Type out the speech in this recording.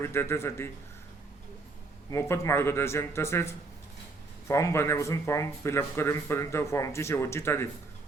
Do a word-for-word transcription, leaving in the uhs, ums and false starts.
विद्यार्थ्यांसाठी मोफत मार्गदर्शन, तसेच फॉर्म भरण्यापासून form fill up करेपर्यंत फॉर्मची शेवटची तारीख.